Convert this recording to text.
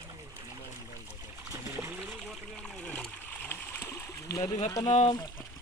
Ladi bhatanam.